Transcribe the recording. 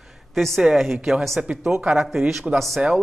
TCR, que é o receptor característico da célula.